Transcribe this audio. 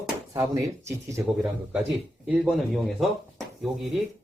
4분의 1 GT 제곱이라는 것까지 1번을 이용해서 요 길이.